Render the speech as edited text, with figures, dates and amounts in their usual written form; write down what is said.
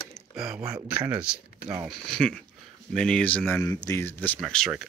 What kind of, oh, minis, and then this Mech Strike.